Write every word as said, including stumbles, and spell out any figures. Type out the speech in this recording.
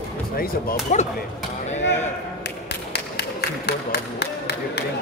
It's nice of Babu to play. She told Babu, you're playing.